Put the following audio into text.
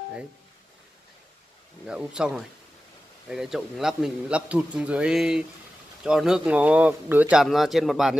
Đấy, đã úp xong rồi. Đây cái chậu mình lắp thụt xuống dưới cho nước nó đỡ tràn ra trên mặt bàn.